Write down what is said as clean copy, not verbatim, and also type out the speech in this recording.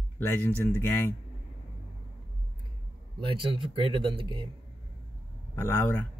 Legends in the game. Legends greater than the game. Palabra.